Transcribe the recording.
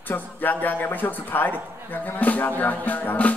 ช่วงยังไม่ช่วงสุดท้ายดิ ยังใช่ไหม ยัง